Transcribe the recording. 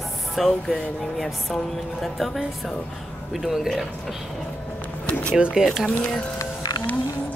So good, and we have so many leftovers, so we're doing good. It was good, Tamia.